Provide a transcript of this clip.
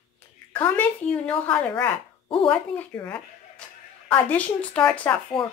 Come if you know how to rap. Ooh, I think I can rap. Audition starts at 4